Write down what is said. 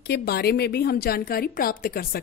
के बारे में भी हम जानकारी प्राप्त कर सकते।